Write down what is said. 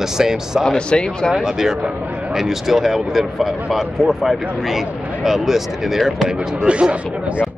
The same side. On the same side? Of the airplane. And you still have within a 4 or 5 degree list in the airplane, which is very acceptable.